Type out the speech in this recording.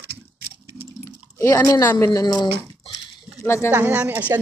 Eh, ano namin ano, talagang Tahan namin asya.